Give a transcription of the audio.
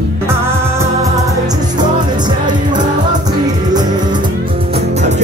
I just wanna tell you how I'm feeling.